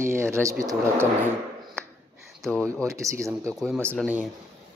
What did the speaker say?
ये रश भी थोड़ा कम है, तो और किसी किस्म का कोई मसला नहीं है।